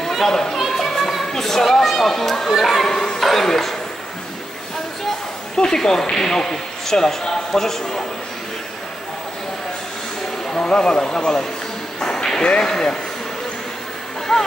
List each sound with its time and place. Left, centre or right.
0.0 s chatter: centre
0.6 s a sound: centre
3.2 s music: centre
5.7 s a man's voice: centre
10.5 s a sound: left
10.9 s speech: left
12.0 s a sound: left
12.4 s speech: left
12.6 s speech: centre
14.3 s speech: left